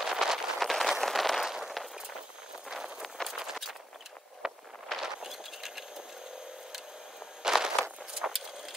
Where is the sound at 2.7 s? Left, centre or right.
Centre.